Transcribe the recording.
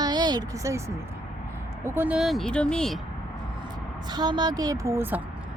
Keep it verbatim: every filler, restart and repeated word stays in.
이렇게 써 있습니다. 요거는 이름이 사막의 보석.